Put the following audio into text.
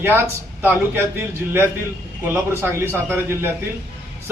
याच तालुक्यातील, जिल्ह्यातील, कोल्हापूर, सांगली, सातारा जिल्ह्यातील.